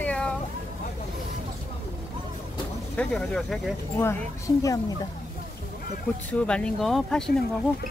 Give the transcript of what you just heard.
세 개 가져가, 세 개. 우와, 신기합니다. 고추 말린 거 파시는 거고.